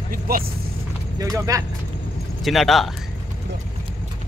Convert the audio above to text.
Big boss. Yo yo man. ಚಿನ್ನಾಟ.